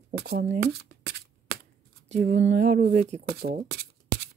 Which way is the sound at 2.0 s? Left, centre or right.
Right.